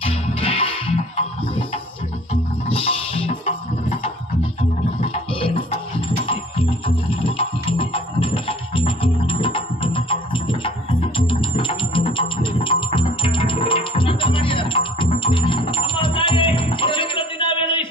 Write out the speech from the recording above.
ಅಮ್ಮ ತಾಯಿ, ವರ್ಷ.